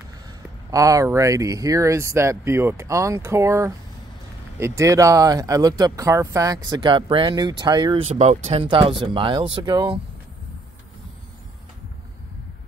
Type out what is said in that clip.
Alrighty, here is that Buick Encore. It did, I looked up Carfax. It got brand new tires about 10,000 miles ago.